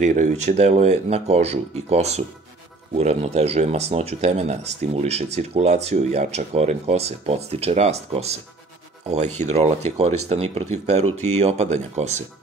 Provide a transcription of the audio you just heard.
Hidrirajuće deluje na kožu i kosu. Uravnotežuje masnoću temena, stimuliše cirkulaciju, jača koren kose, podstiče rast kose. Ovaj hidrolat je koristan i protiv peruti i opadanja kose.